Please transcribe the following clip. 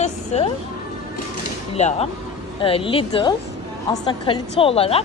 Burası ile Lidl aslında kalite olarak.